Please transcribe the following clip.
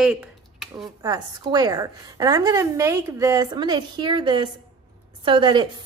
Shape square. And I'm gonna make this, I'm gonna adhere this so that it